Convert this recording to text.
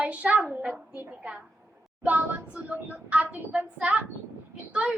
Ay siyang nagtitika. Bawat sulok ng ating bansa, ito'y